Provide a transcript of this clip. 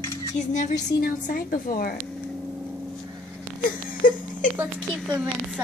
He's never seen outside before. Let's keep him inside.